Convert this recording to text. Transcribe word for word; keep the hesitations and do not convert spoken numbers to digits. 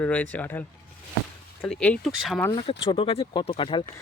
রয়েছে কাঁঠাল। তাহলে এইটুক সামান্য একটা ছোটো গাছে কত কাঁঠাল।